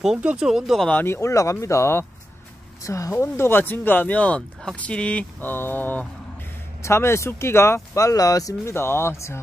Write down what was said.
본격적으로 온도가 많이 올라갑니다. 자, 온도가 증가하면 확실히 참외 숙기가 빨라집니다. 자.